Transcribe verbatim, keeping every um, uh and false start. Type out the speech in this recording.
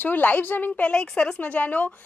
છું. Live jamming પહેલાં એક સરસ મજાનો.